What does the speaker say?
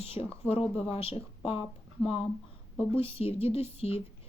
Що хвороби ваших пап, мам, бабусів, дідусів.